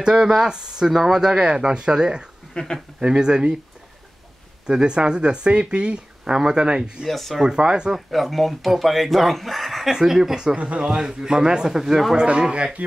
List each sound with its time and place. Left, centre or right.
0.0 s speech: centre
2.6 s speech: left
3.0 s speech: right
4.6 s speech: right
7.1 s speech: centre
7.4 s speech: centre
7.9 s speech: centre
9.8 s a man's voice: centre
12.2 s speech: centre